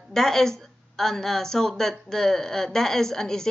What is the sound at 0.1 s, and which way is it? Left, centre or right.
Speech, centre.